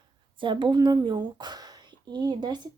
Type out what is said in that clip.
Це був намёк. І 10.